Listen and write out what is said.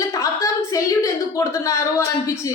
తాప్తానికి salute ఎందుకు కొడుతున్నారు అని అనిపించింది.